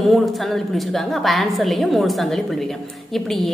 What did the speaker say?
3 ஸ்தானத்தில் புள்ளி வச்சிருக்காங்க. அப்போ ஆன்சர்லையும் 3 ஸ்தானத்துலையும் புள்ளி வைக்கணும். இப்படியே.